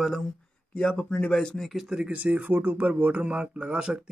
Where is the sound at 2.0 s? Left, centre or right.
Right.